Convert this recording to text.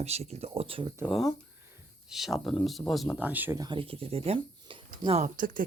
Bir şekilde oturdu. Şablonumuzu bozmadan şöyle hareket edelim. Ne yaptık?